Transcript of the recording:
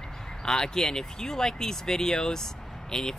Again, if you like these videos and if